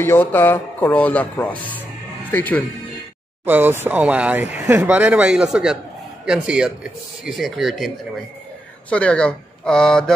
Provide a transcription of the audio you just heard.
Toyota Corolla Cross. Stay tuned. Well, oh my eye. But anyway, let's look at, you can see it. It's using a clear tint anyway. So there you go.